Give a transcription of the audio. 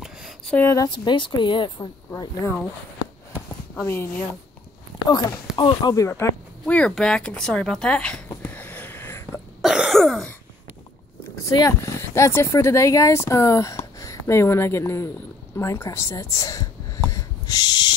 So yeah, that's basically it for right now. I mean, yeah. Okay, I'll be right back. We are back, and sorry about that. So yeah, that's it for today, guys. Maybe when I get new Minecraft sets. Shh.